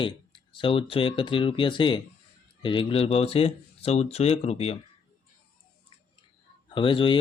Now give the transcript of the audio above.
1431 રૂપિયા છે. રેગ્યુલર ભાવ છે 1401 રૂપિયા. હવે જોઈએ.